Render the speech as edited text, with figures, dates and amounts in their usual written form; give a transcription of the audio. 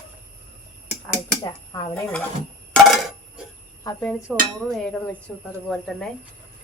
ആയിട്ടില്ല, ആവണേ ഉള്ളൂ. അപ്പോൾ ഞാൻ ചോറ് വേഗം വെച്ചു. അതുപോലെ തന്നെ.